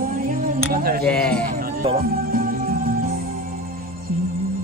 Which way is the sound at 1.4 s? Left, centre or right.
Right.